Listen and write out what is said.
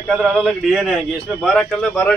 Colour अलग अलग design आएंगे इसमें, 12 कलर 12।